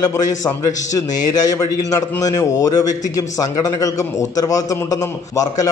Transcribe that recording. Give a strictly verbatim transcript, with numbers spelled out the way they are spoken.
തലമുറയെ സംരക്ഷിച്ച് നേരായ വഴിയിൽ നടത്തുന്നതിന് ഓരോ വ്യക്തിക്കും സംഘടനകൾക്കും ഉത്തരവാദിത്തമുണ്ടെന്നും വർക്കല.